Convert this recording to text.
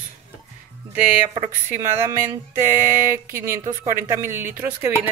De aproximadamente 540 mililitros, que viene